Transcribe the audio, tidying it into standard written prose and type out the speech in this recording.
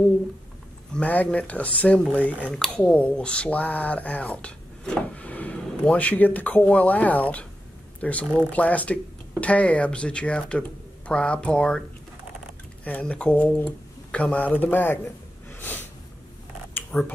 Magnet assembly and coil will slide out. Once you get the coil out, there's some little plastic tabs that you have to pry apart, and the coil will come out of the magnet.